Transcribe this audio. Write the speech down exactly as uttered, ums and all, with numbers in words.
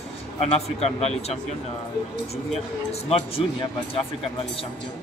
An African rally champion, uh, junior. It's not junior, but African rally champion.